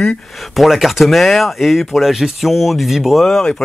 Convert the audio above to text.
Pour la carte mère et pour la gestion du vibreur et pour